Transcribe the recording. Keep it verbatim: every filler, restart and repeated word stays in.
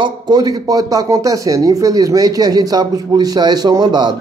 Coisa que pode estar acontecendo. Infelizmente, a gente sabe que os policiais são mandados.